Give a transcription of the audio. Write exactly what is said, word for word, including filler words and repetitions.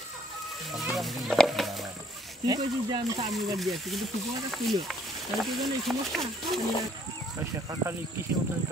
তুই কইছিস যে আমি আমি বাদ দিয়ে আসছি, কিন্তু ফুফু কাছে কইলো তাহলে তো জানো এই সমস্যা। খালি কৃষি মতন।